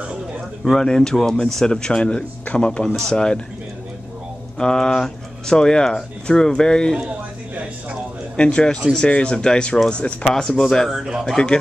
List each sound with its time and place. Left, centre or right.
0.7 s speech: centre
4.6 s speech: centre
8.4 s speech: centre
10.9 s a man's voice: centre
11.2 s speech: centre